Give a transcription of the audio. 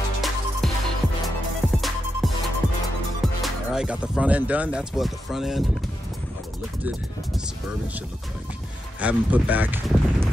All right, got the front end done. That's what the front end of a lifted Suburban should look like. I haven't put back